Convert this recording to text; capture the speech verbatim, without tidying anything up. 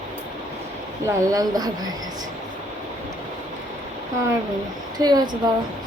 লাল লাল দাগ হয়ে গেছে। আর বলো, ঠিক আছে, দাঁড়া।